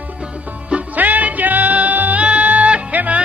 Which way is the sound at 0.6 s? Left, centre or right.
Right.